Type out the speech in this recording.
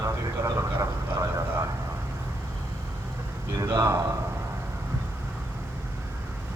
تے قتل کر دتا جاندا ہے۔ ایداں۔